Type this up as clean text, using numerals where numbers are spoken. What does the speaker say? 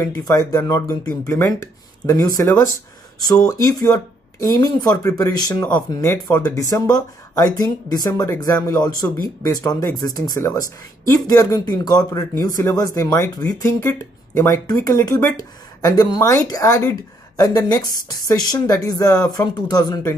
25, they are not going to implement the new syllabus. So if you are aiming for preparation of NET for the December, I think December exam will also be based on the existing syllabus. If they are going to incorporate new syllabus, they might rethink it, they might tweak a little bit, and they might add it in the next session, that is from 2025.